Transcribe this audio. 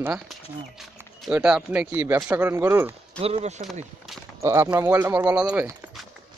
না? তো এটা আপনি কি ব্যবসা করেন গরুর? গরুর ব্যবসা করি। ও, আপনার মোবাইল নম্বর বলা যাবে?